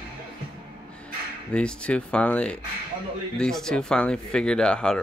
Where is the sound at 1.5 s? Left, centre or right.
Centre.